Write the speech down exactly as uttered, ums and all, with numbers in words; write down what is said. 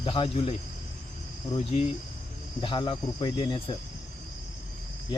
दहा जुलै रोजी दहा लाख रुपये देण्याचं. या.